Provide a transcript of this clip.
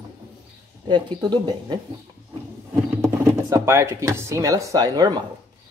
Até aqui tudo bem, né? Essa parte aqui de cima ela sai normal.